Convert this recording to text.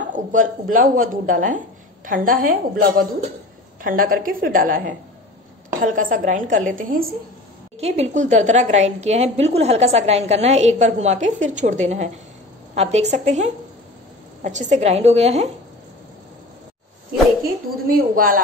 उबला हुआ दूध डाला है, ठंडा है उबला हुआ दूध, ठंडा करके फिर डाला है। हल्का सा ग्राइंड कर लेते हैं इसे। देखिए बिल्कुल दरदरा ग्राइंड किया है, बिल्कुल हल्का सा ग्राइंड करना है, एक बार घुमा के फिर छोड़ देना है। आप देख सकते हैं अच्छे से ग्राइंड हो गया है। ये देखिए दूध में उबाल।